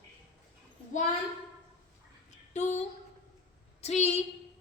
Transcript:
1, 2, 3.